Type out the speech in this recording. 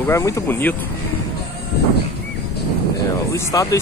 Lugar muito bonito. O estado do